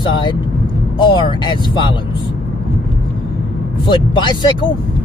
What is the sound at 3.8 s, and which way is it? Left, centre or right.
Speech, centre.